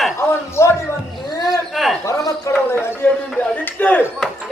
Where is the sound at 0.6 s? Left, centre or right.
Left.